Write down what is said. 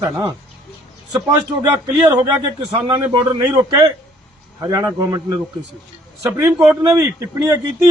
ہے نا، سپشٹ ہو گیا، کلیئر ہو گیا کہ کساناں نے بارڈر نہیں روکے، ہریانہ گورنمنٹ نے روکے سی۔ سپریم کورٹ نے وی ٹپنیاں کیتی۔